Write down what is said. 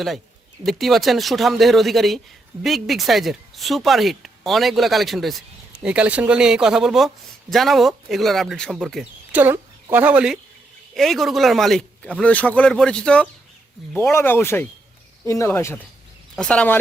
জেলায়। দেখতেই পাচ্ছেন সুঠাম দেহের অধিকারী, বিগ বিগ সাইজের সুপার হিট অনেকগুলো কালেকশন রয়েছে। এই কালেকশনগুলো নিয়ে কথা বলবো, জানাবো এগুলোর আপডেট সম্পর্কে। চলুন কথা বলি এই গরুগুলোর মালিক, আপনাদের সকলের পরিচিত বড় ব্যবসায়ী ইন্নাল ভাইয়ের সাথে। আসসালামু।